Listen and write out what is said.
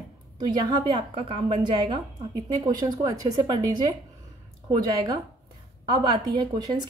तो यहाँ पे आपका काम बन जाएगा। आप इतने क्वेश्चंस को अच्छे से पढ़ लीजिए, हो जाएगा। अब आती है क्वेश्चंस।